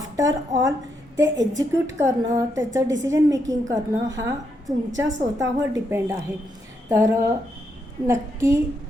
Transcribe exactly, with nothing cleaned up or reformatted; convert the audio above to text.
After all ते execute करणं, त्याचं डिसिजन मेकिंग करणं हा तुमच्या स्वतःवर डिपेंड आहे. तर नक्की.